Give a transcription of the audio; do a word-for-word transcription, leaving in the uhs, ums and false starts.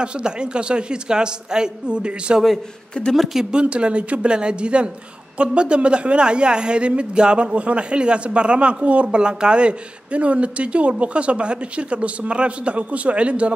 Saddex, inkastoo heshiiskaas ay uu dhicisoobay kadib markii Puntland iyo Jubbaland ay diideen. Khudbadda madaxweynaha ayaa ahayday mid gaaban, wuxuuna xilligaasi baarlamaanka u hor ballanqaaday inuu natiijo walba kasoo baxay shirka Dhuusamareeb saddex uu kusoo celin doono.